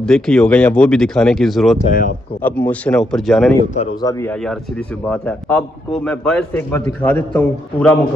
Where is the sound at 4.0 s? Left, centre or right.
Centre.